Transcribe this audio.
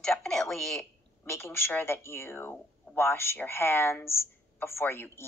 Definitely making sure that you wash your hands before you eat.